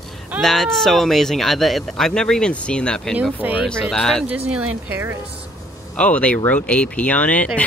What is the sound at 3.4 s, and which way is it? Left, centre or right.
Speech, right.